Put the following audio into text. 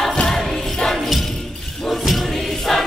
Habari gani? Mzuri sana.